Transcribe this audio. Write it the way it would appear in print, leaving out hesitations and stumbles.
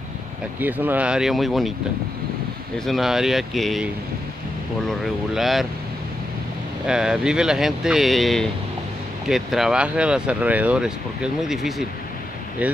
Aquí es una área muy bonita. Es una área que por lo regular vive la gente que trabaja en los alrededores, porque es muy difícil. Es